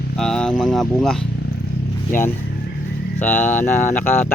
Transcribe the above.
Ang mga bunga. Yan. Sa na.